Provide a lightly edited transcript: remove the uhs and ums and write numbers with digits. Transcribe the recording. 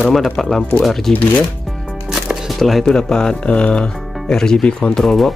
Pertama dapat lampu RGB ya. Setelah itu dapat RGB control box.